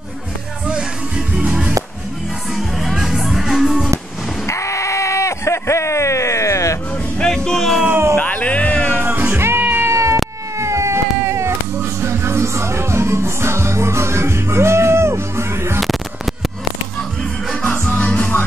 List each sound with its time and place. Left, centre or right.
1.4 s music: right
2.5 s music: centre
4.5 s a sound: left
7.2 s music: centre
7.9 s a sound: right
8.2 s music: left
9.0 s music: right
9.6 s cat: right
9.8 s cat: right
17.5 s music: centre
17.8 s music: left